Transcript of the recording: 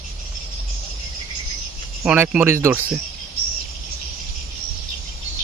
অনেক মরিচ ধরছে।